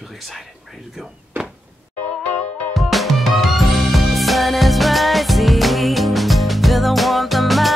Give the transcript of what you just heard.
Really excited, ready to go. The sun is rising, feel the warmth of my